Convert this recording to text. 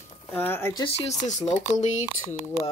I just use this locally to